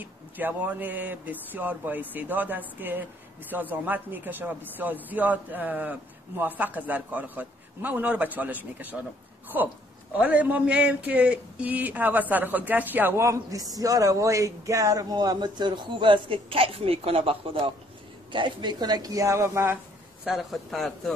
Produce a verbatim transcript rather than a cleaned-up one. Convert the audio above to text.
جوان بسیار با استعداد است که بسیار زحمت می‌کشه و بسیار زیاد موفق است در کار خود. من اونا رو به چالش میکشانم. خب حالا ما میاییم که این هوا سر خود، گرچه هوام بسیار هوای گرم و همه خوب است که کیف می‌کنه، به خدا کیف می‌کنه که این هوا ما سر خود پرتو.